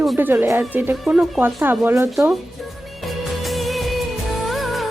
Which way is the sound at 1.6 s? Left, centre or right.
Right.